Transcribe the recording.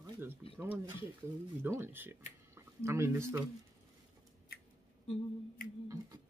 I just be doing this shit because we be doing this shit. I mean, this stuff.